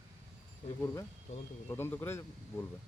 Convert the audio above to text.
ইয়ে করবে, তদন্ত করে বলবে।